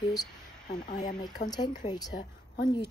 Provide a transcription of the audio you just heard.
And I am a content creator on YouTube.